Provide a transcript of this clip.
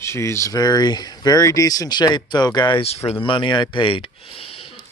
She's very, very decent shape though, guys, for the money I paid.